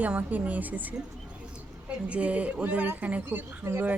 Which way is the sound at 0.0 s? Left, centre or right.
Centre.